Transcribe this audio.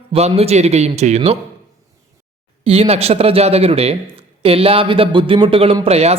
വന്നു ചേരുകയും ചെയ്യുന്നു. ഈ നക്ഷത്ര ജാതകരുടെ എല്ലാവിധ ബുദ്ധിമുട്ടുകളും പ്രയാസ.